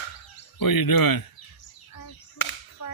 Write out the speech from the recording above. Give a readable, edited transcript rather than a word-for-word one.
What are you doing? I put fire.